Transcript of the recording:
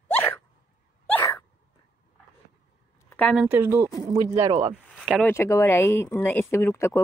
В комменты жду, будь здорова. Короче говоря, и если вдруг такое